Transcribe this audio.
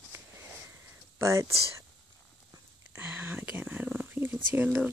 But again, I don't know if you can see her little